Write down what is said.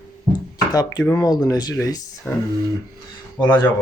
Kitap gibi mi oldu Neci Reis? Ha? Olacak.